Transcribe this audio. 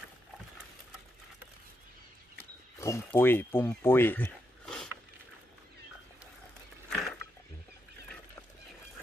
ปุ้มปุ้ย ปุ้มปุ้ย.